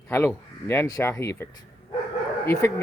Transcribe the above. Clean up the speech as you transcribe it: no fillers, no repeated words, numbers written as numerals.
Hello, ഞാൻ Shahi effect.